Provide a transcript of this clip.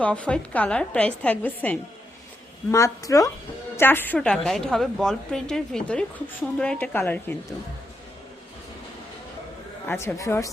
Off white colour, price থাকবে same মাত্র 400 টাকা। এটা হবে বল প্রিন্টের ভিতরে, খুব সুন্দর একটা কালার কিন্তু। আচ্ছা ভিউয়ার্স।